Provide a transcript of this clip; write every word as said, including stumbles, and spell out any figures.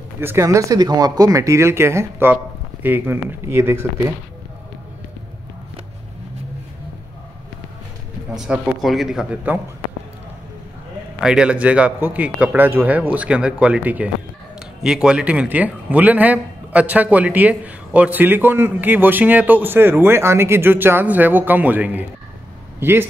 इसके अंदर से दिखाऊं आपको मटेरियल क्या है, तो आप एक मिनट ये देख सकते हैं। यहाँ से आपको खोल के दिखा देता हूँ, आइडिया लग जाएगा आपको कि कपड़ा जो है वो उसके अंदर क्वालिटी क्या है। ये क्वालिटी मिलती है, वुलन है, अच्छा क्वालिटी है, और सिलिकॉन की वॉशिंग है तो उससे रुएं आने की जो चांस है वो कम हो जाएंगे। ये।